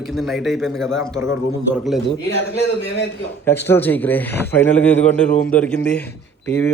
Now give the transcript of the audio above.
Night అయిపోయింది కదా, త్వరగా రూములు దొరకలేదు. ఎక్స్ట్రా చేయకరే. ఫైనల్గా ఇదిగోండి రూమ్ దొరికింది. టీవీ.